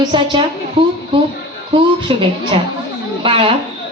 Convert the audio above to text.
दिवसाच्या खूप खूप खूप शुभेच्छा बाळा.